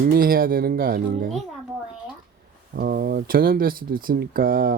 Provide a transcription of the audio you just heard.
격리해야 되는 거 아닌가요? 격리가 뭐예요? 전염될 수도 있으니까.